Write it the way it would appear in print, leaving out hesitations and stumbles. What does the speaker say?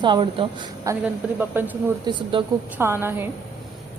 आवडतं आणि गणपती बाप्पांची मूर्तीसुद्धा खूप छान आहे.